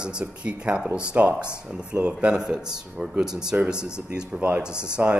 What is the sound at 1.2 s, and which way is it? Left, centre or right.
A man's voice, right.